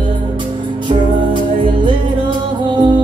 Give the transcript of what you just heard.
Try a little.